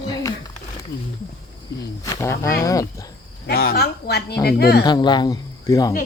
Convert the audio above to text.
ครับ แต่ของขวดนี่ ทั้งบน นะเธอ ทั้งล่างพี่น้อง